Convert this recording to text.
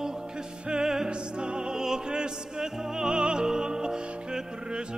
Che festa, oh che spettacolo, che presenza.